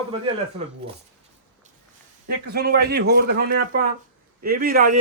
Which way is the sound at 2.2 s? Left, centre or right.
Right.